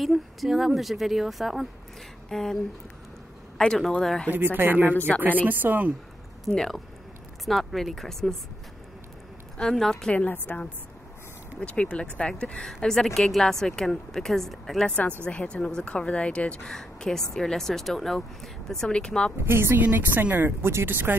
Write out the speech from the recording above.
Do you know that one? There's a video of that one. I don't know their hits. I can't Will you be playing remember. There's not many. your Christmas song? No, it's not really Christmas. I'm not playing Let's Dance, which people expect. I was at a gig last week, and because Let's Dance was a hit and it was a cover that I did, in case your listeners don't know, but somebody came up. He's a unique singer. Would you describe